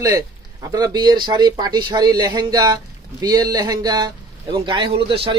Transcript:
আপনারা বিয়ের শাড়ি, পাটি শাড়ি, লেহেঙ্গা, বিয়ের লেহেঙ্গা এবং গায়ে হলুদের শাড়ি।